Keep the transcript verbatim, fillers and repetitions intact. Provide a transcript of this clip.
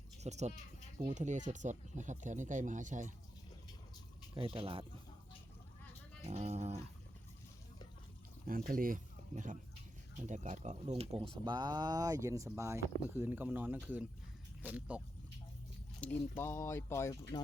สดๆปูทะเลสดๆนะครับ แถวนี้ใกล้มหาชัย ใกล้ตลาด อ่า งานทะเลนะครับ บรรยากาศก็โล่งโปร่งสบาย เย็นสบาย เมื่อคืนก็มานอนทั้งคืน ฝนตก ดินปอยปอยนอน